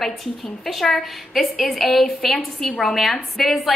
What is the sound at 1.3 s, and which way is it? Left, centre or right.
A woman's voice, centre.